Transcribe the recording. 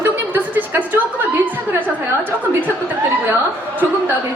감독님부터 수지 씨까지 조금만 밀착을 하셔서요. 조금 밀착 부탁드리고요. 조금 더.